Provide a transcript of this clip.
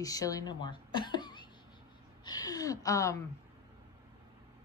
He's chilling no more.